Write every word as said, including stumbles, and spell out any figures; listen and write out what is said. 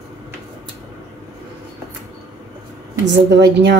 За два дня.